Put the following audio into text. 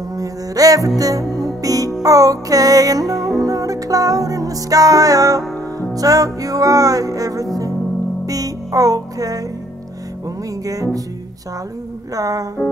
Me that everything will be okay. And no, not a cloud in the sky. I'll tell you why everything will be okay when we get to Tallulah.